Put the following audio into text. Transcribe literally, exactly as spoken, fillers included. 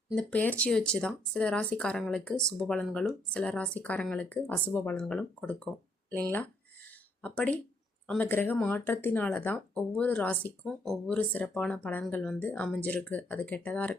இந்த பெயர்ச்சியை வச்சு தான் சில ராசிக்காரங்களுக்கு சுப பலன்களும் சில ராசிக்காரங்களுக்கு அசுப பலன்களும் கொடுக்கும் இல்லைங்களா? அப்படி அந்த கிரக மாற்றத்தினால தான் ஒவ்வொரு ராசிக்கும் ஒவ்வொரு சிறப்பான பலன்கள் வந்து அமைஞ்சிருக்கு. அது கெட்டதாக.